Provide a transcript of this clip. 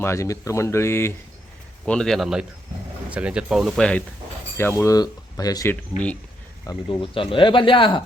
माझे मित्रमंडळी कोणच येणार नाहीत, सगळ्यांच्यात पाहुणे पै आहेत, त्यामुळं भैया शेठ, मी, आम्ही दोघं चाललो. ए बल्ल्या.